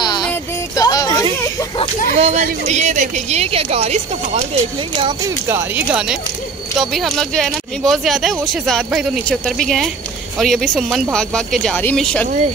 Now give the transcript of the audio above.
मैं देखा वो वाली। ये देखिए ये क्या गा रही, इसका हाल देख लें, यहाँ पे गा रही है गाने। तो अभी हम लोग जो है ना, गर्मी बहुत ज़्यादा है, वो शहजाद भाई तो नीचे उतर भी गए हैं और ये भी सुमन भाग भाग के जा रही मिशन।